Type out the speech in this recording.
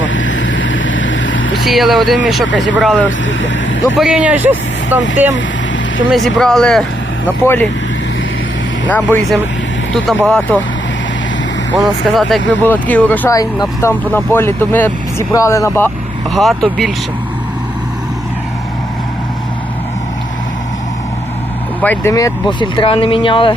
Посіяли один мішок, а зібрали ось стільки. Ну, порівняючи з там тим, що ми зібрали на полі, небо і земля. Тут набагато, можна сказати, якби було такий урожай там на полі, то ми б зібрали набагато більше. Комбайн димить, бо фільтра не міняли.